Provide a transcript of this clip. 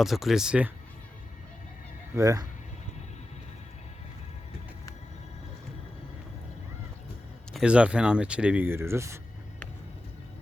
Galata Kulesi ve Hezarfen Ahmet Çelebi'yi görüyoruz.